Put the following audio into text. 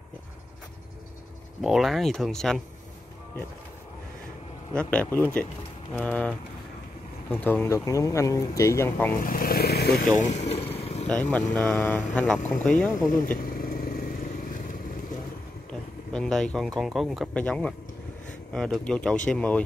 Bộ lá thì thường xanh. Rất đẹp cô chú anh chị. Thường thường được những anh chị văn phòng ưa chuộng để mình thanh lọc không khí á cô chú anh chị. Đây, bên đây con có cung cấp cây giống được vô chậu C10.